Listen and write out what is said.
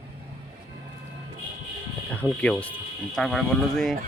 এখন কি অবস্থা? তারপরে বললো যে।